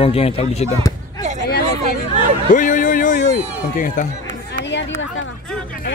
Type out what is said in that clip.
¿Con quién está el bichito? Uy, uy, uy, uy, uy. ¿Con quién está? Ahí arriba estaba.